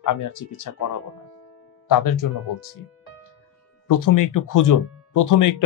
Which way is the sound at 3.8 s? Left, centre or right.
Left.